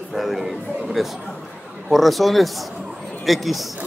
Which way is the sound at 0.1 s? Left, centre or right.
Centre.